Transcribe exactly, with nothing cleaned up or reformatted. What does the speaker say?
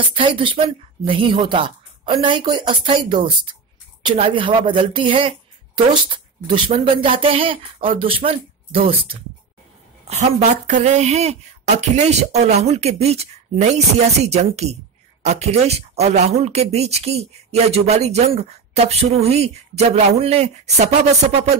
अस्थायी दुश्मन नहीं होता और न ही कोई अस्थायी दोस्त। चुनावी हवा बदलती है, दोस्त दुश्मन बन जाते हैं और दुश्मन दोस्त। हम बात कर रहे हैं अखिलेश और राहुल के बीच नई सियासी जंग की। अखिलेश और राहुल के बीच की यह जुबानी जंग तब शुरू हुई जब राहुल ने सपा बसपा पर।